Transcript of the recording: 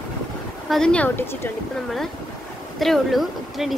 അപ്പോൾ അതും ഞാൻ ഒട്ടിച്ചിട്ടുണ്ട്. ഇപ്പം നമ്മൾ ഇത്രയേ ഉള്ളൂ. ഇത്രയും.